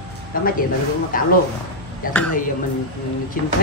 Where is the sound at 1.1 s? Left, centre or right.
Left.